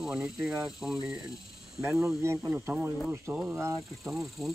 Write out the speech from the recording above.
Bonito, oiga, vernos bien cuando estamos vivos todos, ¿verdad? Que estamos juntos.